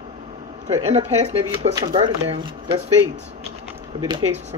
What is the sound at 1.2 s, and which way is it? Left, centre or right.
Speech, right.